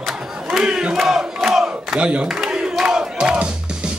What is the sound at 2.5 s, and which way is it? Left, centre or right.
Battle cry, centre.